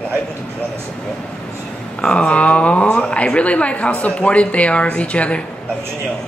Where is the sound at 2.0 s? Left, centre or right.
Left.